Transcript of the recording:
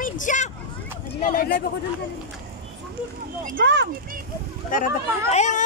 Media. Nagla-live ako dun. Bang! Tara, tara. Ay,